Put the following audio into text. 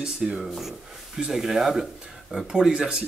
C'est plus agréable pour l'exercice.